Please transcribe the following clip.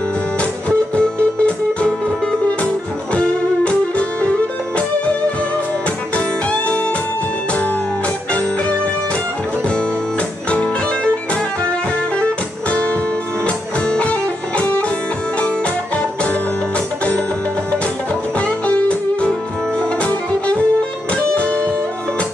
(no speech)